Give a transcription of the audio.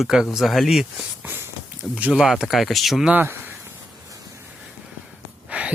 Взагалі бджола така якась чумна.